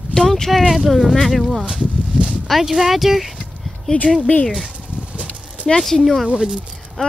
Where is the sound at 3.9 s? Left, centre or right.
Left.